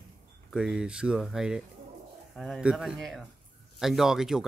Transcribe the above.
Cây xưa hay đấy. Đây, rất là nhẹ rồi. Anh đo cái chiều.